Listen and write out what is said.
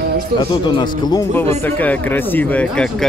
А тут у нас клумба вот такая красивая, как